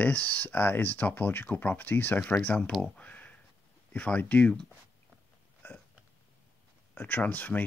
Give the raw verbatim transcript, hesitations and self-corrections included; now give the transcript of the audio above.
This uh, is a topological property. So for example, if I do a transformation